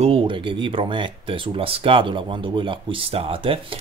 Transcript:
Che vi promette sulla scatola quando voi l'acquistate.